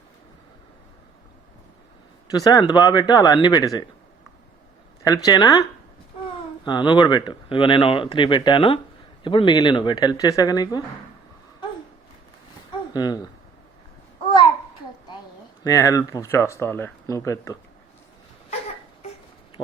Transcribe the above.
చూసా ఎంత బాగా పెట్టు, అలా అన్నీ పెట్టేసాయి. హెల్ప్ చేయనా? నువ్వు కూడా పెట్టు. ఇదిగో నేను 3 పెట్టాను, ఇప్పుడు మిగిలిన నువ్వు పెట్టు. హెల్ప్ చేశాక నీకు. నేను హెల్ప్ చేస్తాలే, నువ్వు పెట్టు.